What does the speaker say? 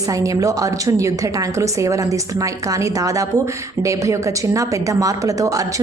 సైన్యంలో అర్జున్ యుద్ధ ట్యాంకులు సేవలందిస్తున్నాయి. కానీ దాదాపు 71 చిన్న పెద్ద మార్పులతో అర్జున్.